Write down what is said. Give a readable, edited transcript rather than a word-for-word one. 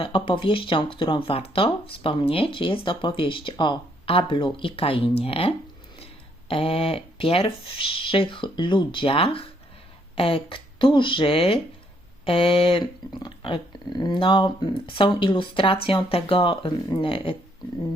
Opowieścią, którą warto wspomnieć, jest opowieść o Ablu i Kainie, pierwszych ludziach, którzy no, są ilustracją tego,